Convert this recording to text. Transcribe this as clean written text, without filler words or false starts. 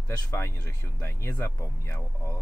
Też fajnie, że Hyundai nie zapomniał o